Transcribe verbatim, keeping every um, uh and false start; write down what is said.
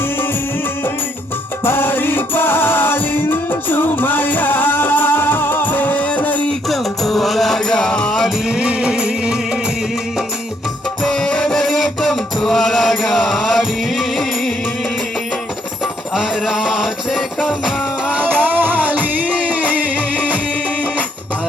పరిపాలించుమయా. పేదరికం తొలగాలి, పేదరికం తొలగాలి, అరాచకం మారాలి.